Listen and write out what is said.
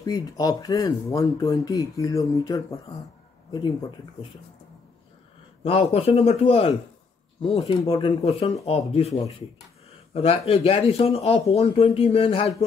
Speed of train 120 kilometer per hour. Very important question. Now question number 12, most important question of this worksheet. A garrison of 120 men has